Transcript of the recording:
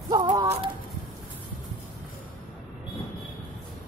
Four.